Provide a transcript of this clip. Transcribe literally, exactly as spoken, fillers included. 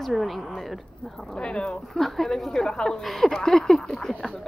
Is ruining the mood. The Halloween. I know. And then you hear the Halloween. Yeah.